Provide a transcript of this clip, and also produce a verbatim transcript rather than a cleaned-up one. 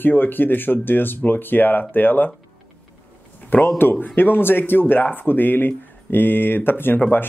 Aqui, deixa eu desbloquear a tela. Pronto! E vamos ver aqui o gráfico dele. E tá pedindo para baixar.